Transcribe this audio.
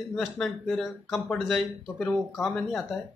Investment फिर कम पड़ जाए तो फिर वो काम में नहीं आता है।